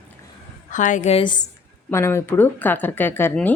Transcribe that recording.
Hi guys, మనం ఇప్పుడు కాకరకాయ కర్రీని.